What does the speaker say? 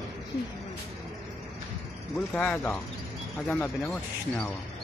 نقول لك هذا ما بناوش شناوة.